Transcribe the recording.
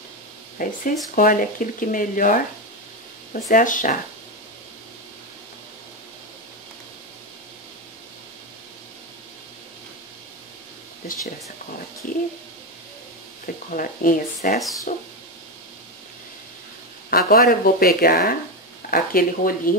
Aí você escolhe aquilo que melhor você achar. Deixa eu tirar essa cola aqui. Foi cola em excesso. Agora eu vou pegar aquele rolinho.